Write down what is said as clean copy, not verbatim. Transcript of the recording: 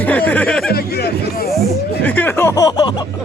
Sen girersin ha.